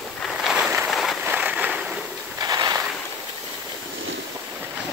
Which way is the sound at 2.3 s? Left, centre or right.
Right.